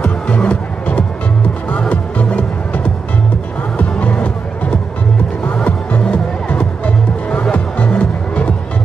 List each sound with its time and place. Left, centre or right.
0.4 s music: left